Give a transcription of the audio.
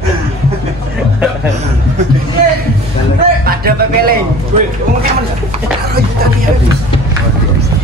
Pada pepeling.